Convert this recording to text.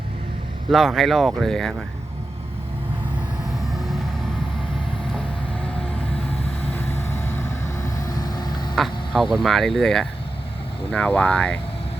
ลอกให้ลอกเลยครับ อ่ะเข้ากันมาเรื่อยๆครับ หนูนาวาย